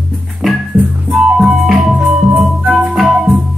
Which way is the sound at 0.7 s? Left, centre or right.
Right.